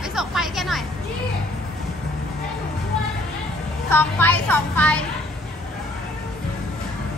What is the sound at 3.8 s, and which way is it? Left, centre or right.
A woman's voice, centre.